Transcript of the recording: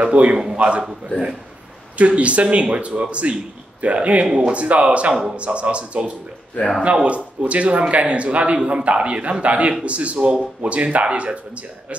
多元文化这部分，对，就以生命为主，而不是以对啊，因为我知道，像我嫂嫂是邹族的，对啊。那我接触他们概念的时候，他例如他们打猎，他们打猎不是说我今天打猎起来存起来，而是。